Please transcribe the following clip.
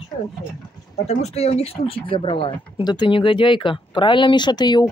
Потому что я у них стульчик забрала. Да ты негодяйка. Правильно, Миша, ты ее.